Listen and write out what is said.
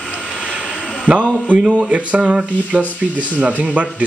Now we know epsilon naught E plus P, this is nothing but